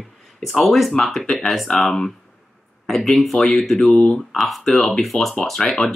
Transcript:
It's always marketed as a drink for you to do after or before sports, right? Or